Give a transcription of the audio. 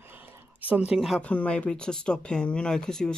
Something happened maybe to stop him, you know, because he was